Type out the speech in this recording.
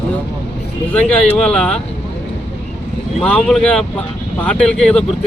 నిజంగా ఇవాళ మామూలుగా పార్టీలకి ఏదో గుర్తు.